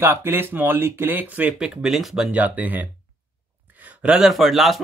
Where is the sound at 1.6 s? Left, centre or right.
Centre.